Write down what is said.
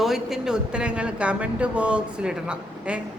ചോദ്യത്തിന്റെ ഉത്തരങ്ങൾ കമൻറ്റ് ബോക്സിലിടണം.